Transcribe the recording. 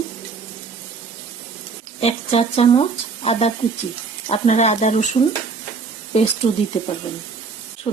1 চা চামচ আদা কুচি, আপনারা আদা রসুন পেস্টও দিতে পারবেন।